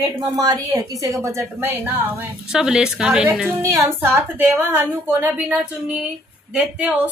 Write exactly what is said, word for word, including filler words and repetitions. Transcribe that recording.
Rate में मारी है, किसी के बजट में ही ना आवे। सब लेस का। और वे चुन्नी हम साथ देवा, हनु को ना बिना चुन्नी देते हो।